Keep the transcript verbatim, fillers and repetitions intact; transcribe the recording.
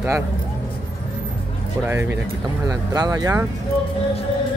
Por ahí, mira, aquí estamos en la entrada ya.